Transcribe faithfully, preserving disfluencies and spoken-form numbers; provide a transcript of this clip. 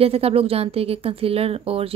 जैसे कि आप लोग जानते हैं कि कंसीलर और।